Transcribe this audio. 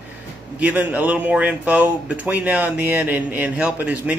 Giving a little more info between now and then and helping as many